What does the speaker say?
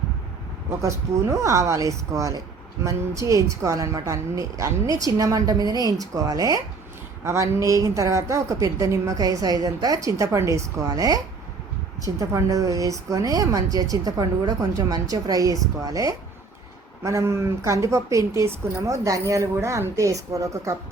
ఒక స్పూను ఆవాలు వేసుకోవాలి. మంచిగా వేయించుకోవాలన్నమాట. అన్నీ చిన్న మంట మీదనే వేయించుకోవాలి. అవన్నీ వేగిన తర్వాత ఒక పెద్ద నిమ్మకాయ సైజ్ అంతా చింతపండు వేసుకోవాలి. చింతపండు వేసుకొని మంచిగా చింతపండు కూడా కొంచెం మంచిగా ఫ్రై చేసుకోవాలి. మనం కందిపప్పు ఎంత వేసుకున్నామో ధనియాలు కూడా అంతే వేసుకోవాలి. ఒక కప్పు.